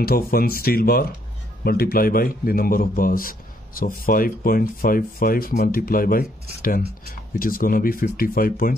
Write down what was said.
Length of one steel bar multiply by the number of bars. So 5.55 multiply by 10, which is going to be 55.